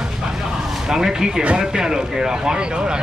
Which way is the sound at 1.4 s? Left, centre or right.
Right.